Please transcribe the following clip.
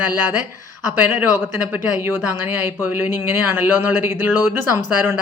അല്ലാതെ അപ്പേനെ രോഗത്തിനെ പറ്റി അയ്യോ ഇത് അങ്ങനെ ആയിപ്പോയല്ലോ, ഇനി ഇങ്ങനെയാണല്ലോ എന്നുള്ള രീതിയിലുള്ള ഒരു സംസാരം.